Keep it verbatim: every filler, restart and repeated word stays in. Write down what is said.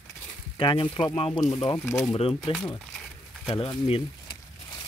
ការខ្ញុំធ្លាប់មកមុនម្ដងសម្បូរម្រើមព្រះតែលើអត់មាន។